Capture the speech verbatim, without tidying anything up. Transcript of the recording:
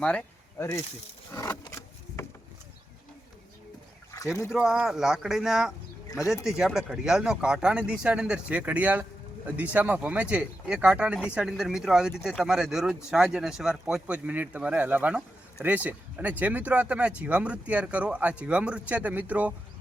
તમારે રહેશે. જે મિત્રો આ લાકડીના મદદથી જે આપણે ઘડિયાળનો કાંટાની દિશાની અંદર જે ઘડિયાળ દિશામાં ભમે છે એ કાંટાની દિશાની અંદર મિત્રો આવી રીતે તમારે દરરોજ સાંજ અને સવાર પાંચ પાંચ મિનિટ તમારે હલાવવાનો રહેશે. અને જે મિત્રો આ તમે આ જીવામૃત તૈયાર કરો, આ જીવામૃત છે તે મિત્રો.